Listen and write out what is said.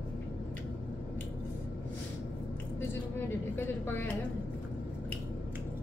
दुई रुपियाँ एकैचोटि पकाइहाल्यो।